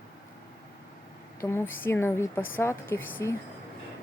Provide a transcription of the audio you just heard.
Тому всі нові посадки, всі.